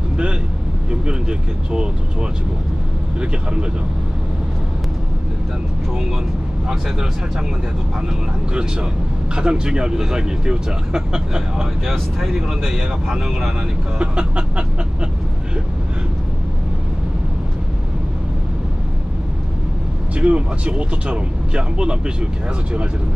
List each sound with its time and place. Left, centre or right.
9.3 s speech: right
11.9 s speech: centre
13.9 s speech: right
20.2 s speech: right